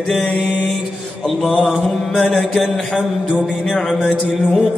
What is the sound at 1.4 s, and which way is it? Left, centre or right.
Mantra, centre.